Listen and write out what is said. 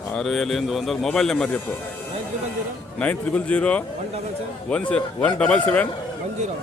6,800. Mobile number చెప్పు. 9000. 177. 177. 10.